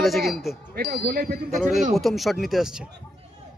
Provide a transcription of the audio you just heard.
ফেলেছে কিন্তু। এটা গোলের পেছনটা দলের হয়ে প্রথম শট নিতে আসছে।